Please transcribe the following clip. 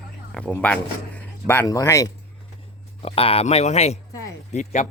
ครับผมบ้านวังให้ ไม่วังให้ ใช่ ติดกับ